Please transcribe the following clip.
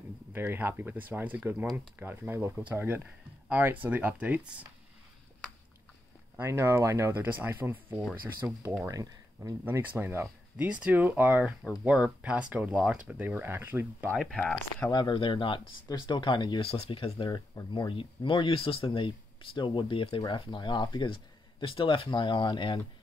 Very happy with this find. It's a good one. Got it from my local Target. Alright, so the updates. I know, they're just iPhone 4s. They're so boring. Let me explain though. These two are, or were, passcode locked, but they were actually bypassed. However, they're not, they're still kind of useless because they're, or more useless than they still would be if they were FMI off, because they're still FMI on, and